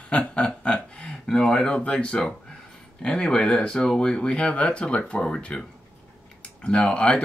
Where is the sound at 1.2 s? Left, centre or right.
Centre.